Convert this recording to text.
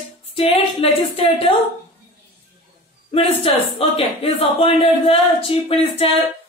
State legislative ministers. Okay, he is appointed the chief minister.